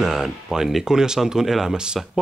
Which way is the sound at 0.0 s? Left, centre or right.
Centre.